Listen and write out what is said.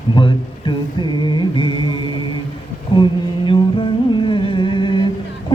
വറ്റു തേടി കുഞ്ഞുറങ്ങ്.